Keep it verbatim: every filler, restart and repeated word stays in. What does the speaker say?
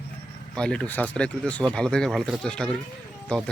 পারলে একটু সাবস্ক্রাইব করে দিও। সবাই ভালো থেকে, ভালো থাকার চেষ্টা করি। তো।